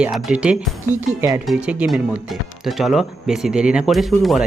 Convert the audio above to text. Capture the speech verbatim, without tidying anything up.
এই আপডেটে কি কি অ্যাড হয়েছে গেমের মধ্যে। তো চলো, বেশি দেরি না করে শুরু করা।